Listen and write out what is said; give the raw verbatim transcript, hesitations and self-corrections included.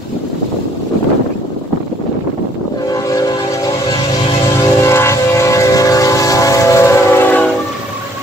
(no speech)